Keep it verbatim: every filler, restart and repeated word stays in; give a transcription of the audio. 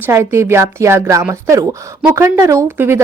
ಪಂಚಾಯಿತಿ ವ್ಯಾಪ್ತಿಯ ಗ್ರಾಮಸ್ಥರು, ಮುಖಂಡರು, ವಿವಿಧ.